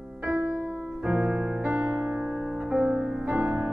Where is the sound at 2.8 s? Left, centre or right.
Right.